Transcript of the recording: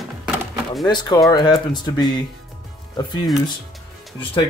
On this car, it happens to be a fuse. You just take